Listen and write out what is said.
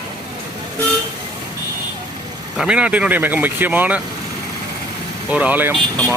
தமிழ்நாட்டினுடைய மிக முக்கியமான ஒரு ஆலயம் நம்ம.